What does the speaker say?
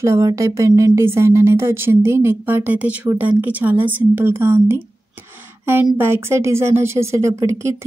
Flower type pendant design అనేది వచ్చింది. Neck part అయితే చూడడానికి చాలా సింపుల్గా ఉంది. And back side design వచ్చేసేటప్పటికి.